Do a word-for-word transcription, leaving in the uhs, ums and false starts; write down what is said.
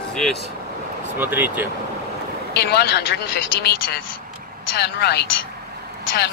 Здесь, смотрите. In one hundred fifty meters, turn right. Turn.